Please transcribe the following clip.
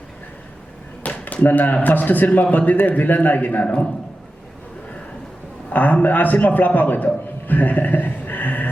ನನ್ನ first cinema ಬಂದಿದೆ villain ಆಗಿ ನಾನು. ಆ ಸಿನಿಮಾ ಫ್ಲಾಪ್ ಆಗೋಯ್ತು.